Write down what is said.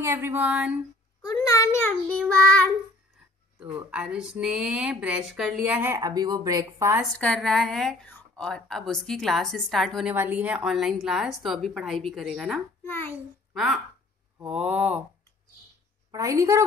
Everyone. Good morning everyone. तो आरुष ने brush कर लिया है, अभी वो ब्रेकफास्ट कर रहा है और अब उसकी क्लास स्टार्ट होने वाली है, ऑनलाइन क्लास। तो अभी पढ़ाई भी करेगा ना? नहीं। हाँ, हो पढ़ाई नहीं करोगे?